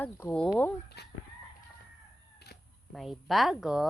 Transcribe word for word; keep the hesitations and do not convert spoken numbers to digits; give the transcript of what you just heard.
Bagong, may bago.